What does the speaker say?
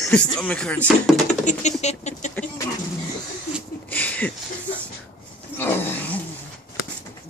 Stomach hurts.